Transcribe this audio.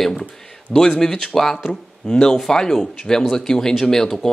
2024 não falhou. Tivemos aqui um rendimento com